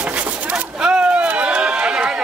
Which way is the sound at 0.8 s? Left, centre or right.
Right.